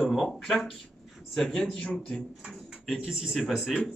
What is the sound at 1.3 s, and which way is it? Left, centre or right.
Speech, centre.